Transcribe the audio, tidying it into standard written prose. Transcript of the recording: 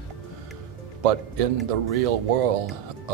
But in the real world,